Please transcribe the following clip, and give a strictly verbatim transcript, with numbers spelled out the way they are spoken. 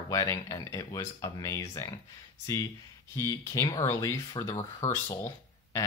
Wedding, and it was amazing. See, he came early for the rehearsal.